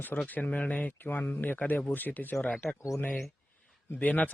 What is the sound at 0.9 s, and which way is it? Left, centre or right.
Speech, left.